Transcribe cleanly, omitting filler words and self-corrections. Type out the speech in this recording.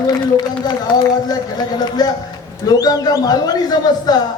मालवणी लोकांका, गावागावातल्या खेड्याखेड्यातल्या लोकांका मालवणी समजता.